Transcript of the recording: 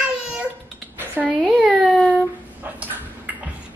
Yes, I am.